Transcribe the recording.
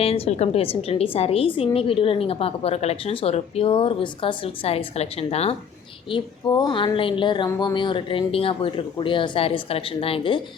Friends, welcome to SM Trendy Sarees. இன்றைக்கி வீடியோவில் நீங்கள் பார்க்க போகிற கலெக்ஷன்ஸ் ஒரு pure viscose silk sarees collection தான். இப்போது ஆன்லைனில் ரொம்பவுமே ஒரு ட்ரெண்டிங்காக போயிட்டுருக்கக்கூடிய சாரீஸ் கலெக்ஷன் தான் இது.